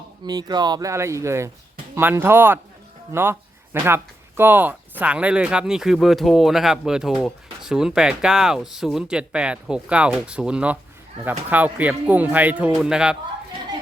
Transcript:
มีกรอบและอะไรอีกเลย มันทอดเนาะนะครับ ก็สั่งได้เลยครับนี่คือเบอร์โทรนะครับ เบอร์โทร 0890786960 เนาะนะครับข้าวเกรียบกุ้งไพฑูรย์นะครับ